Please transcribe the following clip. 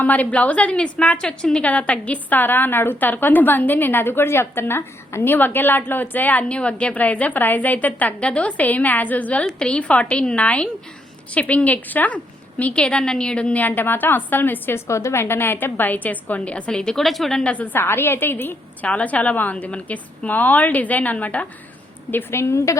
మరి బ్లౌజ్ అది miss match వచ్చింది కదా, తగ్గిస్తారా అని అడుగుతారు కొంతమంది. నేను అది కూడా చెప్తున్నా, అన్నీ ఒకే లాట్లో వచ్చాయి, అన్నీ ఒకే ప్రైజే. ప్రైస్ అయితే తగ్గదు, same as usual 349, shipping extra. మీకు ఏదన్నా నీడ్ ఉంది అంటే మాత్రం అస్సలు మిస్ చేసుకోవద్దు, వెంటనే అయితే బై చేసుకోండి. అసలు ఇది కూడా చూడండి, అసలు శారీ అయితే ఇది చాలా చాలా బాగుంది. మనకి స్మాల్ డిజైన్ అనమాట, డిఫరెంట్గా.